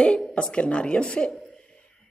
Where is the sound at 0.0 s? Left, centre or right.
Left.